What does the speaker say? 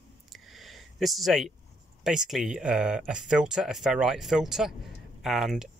This is basically a filter, a ferrite filter, and